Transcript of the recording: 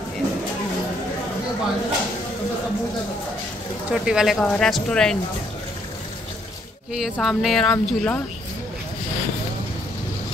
छोटी वाले का रेस्टोरेंट। ये सामने है राम झूला।